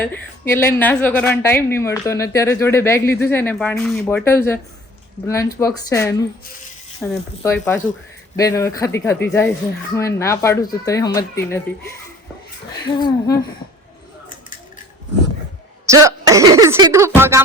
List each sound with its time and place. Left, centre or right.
0.0 s a woman's voice: centre
15.9 s speech: centre